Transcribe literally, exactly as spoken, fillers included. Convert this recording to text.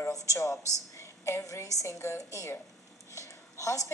Of jobs every single year. Hospital.